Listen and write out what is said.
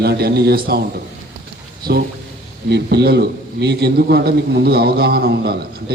ఇలాంటివన్నీ చేస్తూ ఉంటారు. సో మీరు పిల్లలు, మీకు ఎందుకు అంటే మీకు ముందుగా అవగాహన ఉండాలి. అంటే.